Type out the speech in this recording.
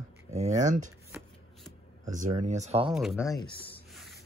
And a Xerneas Holo, nice.